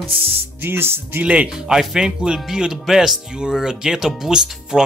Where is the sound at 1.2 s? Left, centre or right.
Right.